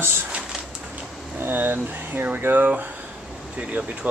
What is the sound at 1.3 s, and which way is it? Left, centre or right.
Speech, right.